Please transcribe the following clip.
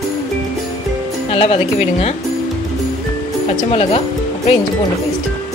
நல்லா வதக்கி விடுங்க. பச்சை மிளகா அப்புறம் இஞ்சி பூண்டு பேஸ்ட்.